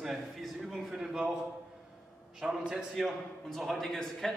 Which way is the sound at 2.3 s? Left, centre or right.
Centre.